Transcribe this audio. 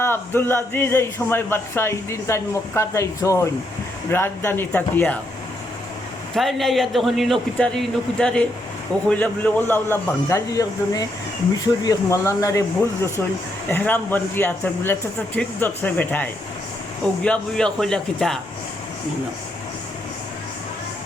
আব্দুল আজিজ এই সময় বাদশাহ, এই দিন তাই মক্কা তাইছইন রাজধানী থাকিয়া। তাইন আইয়া দেখইন ইনো কিতারে, ইনো কিতারে। ও কইলা বুলে, ওলা ওলা বাঙালি একজনে মিশরি এক মৌলানারে ভুল ধরছইন, এহরাম বান্ধিয়া আছে বুলে, তে তো ঠিক ধরছে বেটায়। ও গিয়া বইয়া কইলা কিতা?